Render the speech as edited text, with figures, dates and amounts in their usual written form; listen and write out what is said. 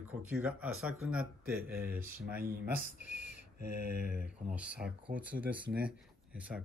呼吸が浅くなってしまいます。この鎖骨ですね。鎖